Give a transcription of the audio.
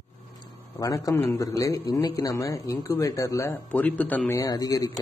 வணக்கம் நண்பர்களே, இன்னைக்கு நம்ம இன்குபேட்டரில் பொரிப்பு தன்மையை அதிகரிக்க.